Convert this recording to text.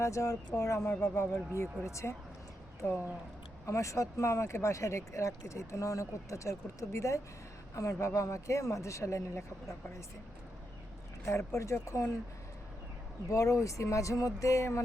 মারা যাওয়ার পর আমার বাবা আবার বিয়ে করেছে। তো আমার সৎ মা আমাকে বাসায় রাখতে চাইতো না, অনেক অত্যাচার করতো বিদায় আমার বাবা আমাকে মাদ্রাসা লাইনে লেখাপড়া করাইছে। তারপর যখন বড় হয়েছি, মাঝে মধ্যে।